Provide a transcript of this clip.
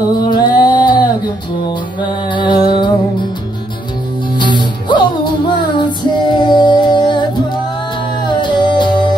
Rag and bone man. Oh, my dead body.